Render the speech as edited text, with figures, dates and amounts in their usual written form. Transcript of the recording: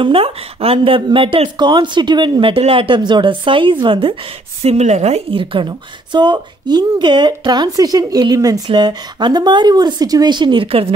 அந்த metals, constituent metal ஆட்டம்ஸோட size வந்து சிமிலராக இருக்கணும். ஸோ இங்கே டிரான்சிஷன் எலிமெண்ட்ஸில் அந்த மாதிரி ஒரு சுச்சுவேஷன் இருக்கிறதுனால.